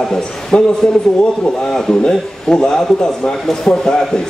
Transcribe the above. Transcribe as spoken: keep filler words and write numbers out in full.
Mas nós temos um outro lado, né? O lado das máquinas portáteis.